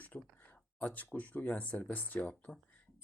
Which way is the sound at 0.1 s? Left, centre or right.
Left.